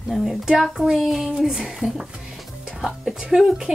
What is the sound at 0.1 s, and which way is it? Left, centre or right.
A child's voice, centre.